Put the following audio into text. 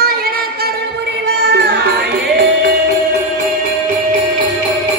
எனக்கு அருள் புரிவாய்.